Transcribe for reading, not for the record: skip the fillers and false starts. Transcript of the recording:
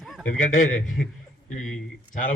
ఎందుకంటే ఈ చాలా.